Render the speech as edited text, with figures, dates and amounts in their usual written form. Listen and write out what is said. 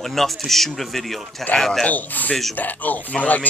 Enough to shoot a video, to have that visual. That oomph. You know what I mean?